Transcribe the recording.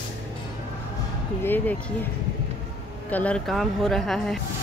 ये देखिए कलर काम हो रहा है।